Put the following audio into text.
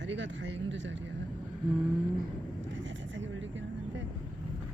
자리가 다 앵두 자리야. 다다다닥 열리긴 하는데.